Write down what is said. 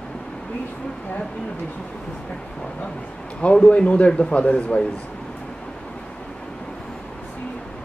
We should have in relationship respect for the wisdom. How do I know that the father is wise? See,